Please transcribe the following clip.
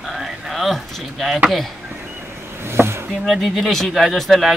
होइन हौ, सिकायो के, तिम्रो दिदीले सिकायो जस्तो लाग्यो।